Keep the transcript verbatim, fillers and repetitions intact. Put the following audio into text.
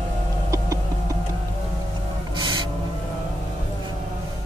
(no speech)